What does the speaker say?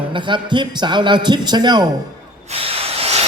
นะครับทิปสาวลาวทิป Channel.